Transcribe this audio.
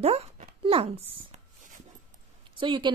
The lungs. So you can